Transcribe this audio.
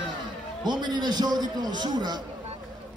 Bon bini na show di clausura.